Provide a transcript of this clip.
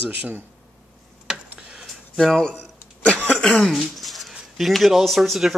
Position. Now, you can get all sorts of different